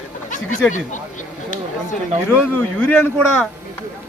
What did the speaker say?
సిగ్గుచేటు ఇది. ఈరోజు యూరియాను కూడా.